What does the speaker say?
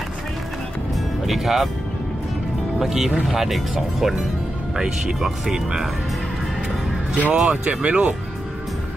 สวัสดีครับ เมื่อกี้เพิ่งพาเด็กสองคนไปฉีดวัคซีนมา จิโฮเจ็บไหมลูก?